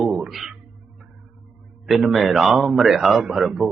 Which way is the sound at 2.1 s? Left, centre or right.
Centre.